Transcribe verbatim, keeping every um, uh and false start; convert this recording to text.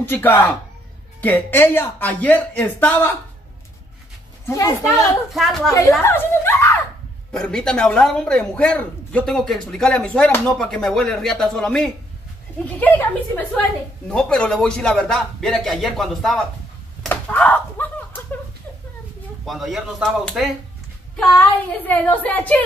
Chica, que ella ayer estaba. ¿Qué estaba? Que yo no estaba haciendo nada. Permítame hablar, hombre, mujer. Yo tengo que explicarle a mi suegra, no para que me huele riata solo a mí. ¿Y qué quiere que a mí sí me suene? No, pero le voy a decir la verdad. Viera que ayer cuando estaba... Cuando ayer no estaba usted. Cállese, no sea chico.